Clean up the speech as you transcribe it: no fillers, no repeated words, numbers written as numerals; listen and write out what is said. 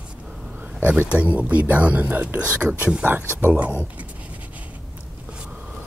Everything will be down in the description box below.